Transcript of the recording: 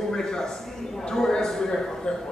Matters. Do as we have a purpose.